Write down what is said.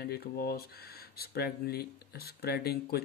And it was spreading quickly.